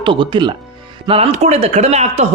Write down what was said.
ಗೊತ್ತಿಲ್ಲ. ನಾನು ಅಂದ್ಕೊಂಡಿದ್ದೆ ಕಡಿಮೆ ಆಗ್ತಾ.